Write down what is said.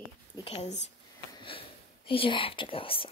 Because they do have to go, so.